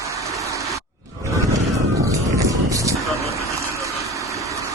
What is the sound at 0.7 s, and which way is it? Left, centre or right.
Roar, right.